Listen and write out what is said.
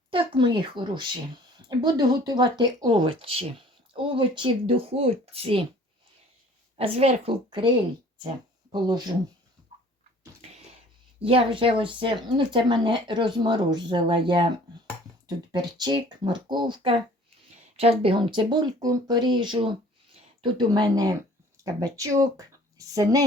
Так, мої хороші, буду готувати овочі. Овочі в духовці, а зверху крильця положу. Я вже ось, ну, це мене розморозила я тут перчик, морковка. Зараз бігом цибульку поріжу. Тут у мене кабачок, синенький.